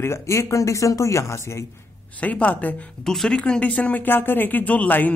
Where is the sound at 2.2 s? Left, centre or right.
Left.